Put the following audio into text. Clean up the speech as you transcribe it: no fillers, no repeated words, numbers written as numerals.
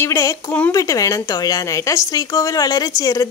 ഇവിടെ കുമ്പിട്ട് വേണം തൊഴാനായിട്ട്. ശ്രീകോവിൽ വളരെ ചെറുത്.